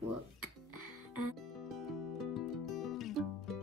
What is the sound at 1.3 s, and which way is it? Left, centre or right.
Music, centre.